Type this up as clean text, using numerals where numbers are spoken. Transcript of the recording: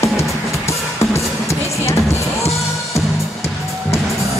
(no speech)